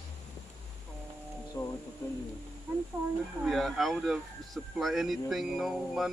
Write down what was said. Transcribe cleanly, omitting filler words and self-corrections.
I'm sorry to tell you. I'm sorry. We are out of supply anything, no money.